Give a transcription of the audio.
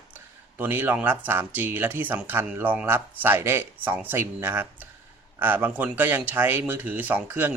ตัวนี้รองรับ 3G และที่สำคัญรองรับใส่ได้ 2 ซิมนะครับ บางคนก็ยังใช้มือถือ 2 เครื่อง